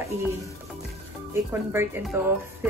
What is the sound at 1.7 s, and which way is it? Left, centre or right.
Speech, centre.